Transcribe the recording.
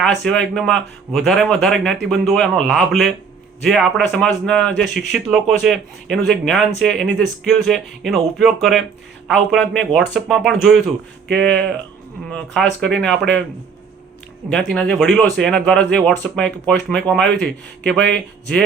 આ સેવા યજ્ઞમાં વધારેમાં વધારે જ્ઞાતિબંધુઓ એનો લાભ લે. જે આપણા સમાજના જે શિક્ષિત લોકો છે, એનું જે જ્ઞાન છે, એની જે સ્કિલ છે, એનો ઉપયોગ કરે. આ ઉપરાંત મેં એક વોટ્સઅપમાં પણ જોયું હતું કે ખાસ કરીને આપણે જ્ઞાતિના જે વડીલો છે એના દ્વારા જે વોટ્સઅપમાં એક પોસ્ટ મૂકવામાં આવી હતી કે ભાઈ જે